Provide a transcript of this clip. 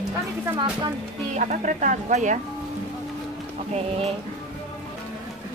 Kami bisa makan di apa kereta juga ya? Oke.